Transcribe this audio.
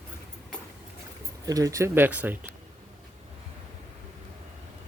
এটা হচ্ছে back side.